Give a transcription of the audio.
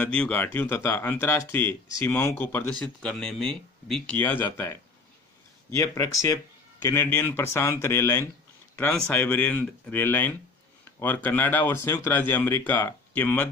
नदियों, घाटियों तथा अंतर्राष्ट्रीय सीमाओं को प्रदर्शित करने में भी किया जाता है। यह प्रक्षेप कैनेडियन प्रशांत rail line, Trans Siberian rail line और कनाडा और संयुक्त राज्य अमेरिका के मध्य।